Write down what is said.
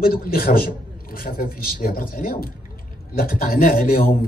دوك اللي خرجوا الخفافيش اللي هضرت عليهم، اللي قطعنا عليهم.